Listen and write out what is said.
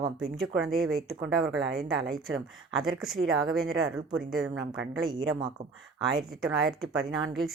பிஞ்சு குழந்தையை வைத்துக்கொண்டு அவர்கள் அலைந்த அலைச்சலும் அதற்கு ஸ்ரீ ராகவேந்திரர் அருள் புரிந்ததும் நம் கண்களை ஈரமாக்கும். 1914இல்.